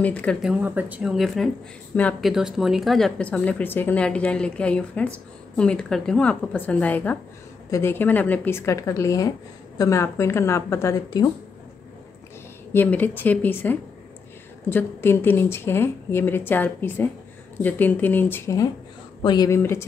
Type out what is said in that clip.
उम्मीद करती हूँ आप अच्छे होंगे फ्रेंड्स। मैं आपके दोस्त मोनिका आज आपके सामने फिर से एक नया डिज़ाइन लेके आई हूँ फ्रेंड्स। उम्मीद करती हूँ आपको पसंद आएगा। तो देखिए मैंने अपने पीस कट कर लिए हैं, तो मैं आपको इनका नाप बता देती हूँ। ये मेरे 6 पीस हैं जो 3-3 इंच के हैं। ये मेरे 4 पीस हैं जो 3-3 इंच के हैं, और ये भी मेरे